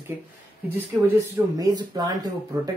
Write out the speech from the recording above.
जिसकी वजह से जो मेज प्लांट है वो प्रोटेक्ट।